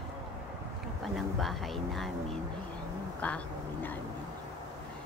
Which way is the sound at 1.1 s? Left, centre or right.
Centre.